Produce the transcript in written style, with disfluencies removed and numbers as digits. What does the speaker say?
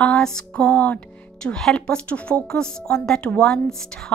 Ask God to help us to focus on that one star.